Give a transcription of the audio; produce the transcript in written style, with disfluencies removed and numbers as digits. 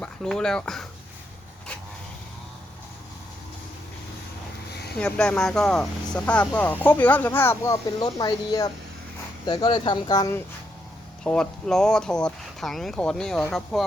รู้แล้ว เนี่ยครับได้มาก็สภาพก็ครบอยู่ครับสภาพก็เป็นรถไม่ดีครับ แต่ก็ได้ทำการ ถอดล้อถอดถังถอดนี่ออกครับเพราะ